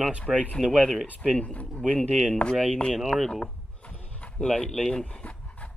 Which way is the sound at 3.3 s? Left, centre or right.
Centre.